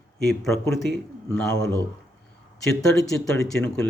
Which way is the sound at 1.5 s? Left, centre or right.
Right.